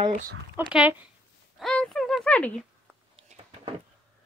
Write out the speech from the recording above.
Okay. And Funtime Freddy.